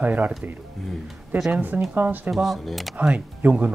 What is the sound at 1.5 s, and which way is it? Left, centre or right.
Speech, right.